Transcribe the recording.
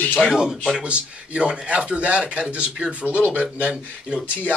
The title of it, but it was, you know, and after that it kind of disappeared for a little bit, and then, you know, T.I.